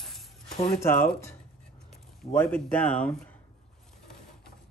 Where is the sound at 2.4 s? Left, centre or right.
Centre.